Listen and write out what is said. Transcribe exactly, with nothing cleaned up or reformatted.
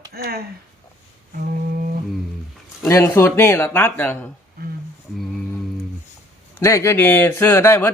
เออโอ้ อืม เรียนสูตรนี่ละตัดอ่ะ อืม อืม เลขจะดีซื้อได้เบิด